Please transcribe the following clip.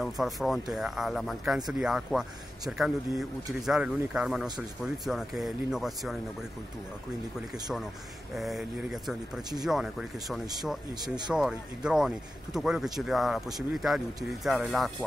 Far fronte alla mancanza di acqua cercando di utilizzare l'unica arma a nostra disposizione, che è l'innovazione in agricoltura, quindi quelli che sono l'irrigazione di precisione, quelli che sono i sensori, i droni, tutto quello che ci dà la possibilità di utilizzare l'acqua.